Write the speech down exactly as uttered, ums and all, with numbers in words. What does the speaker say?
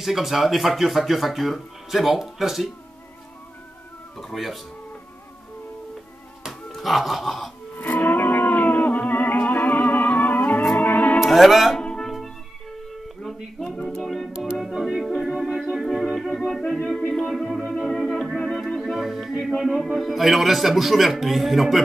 C'est comme ça, des factures, factures, factures. C'est bon, merci. Pas croyable, ça. Eh ben. Ah, il en reste la bouche ouverte, lui. Il n'en peut.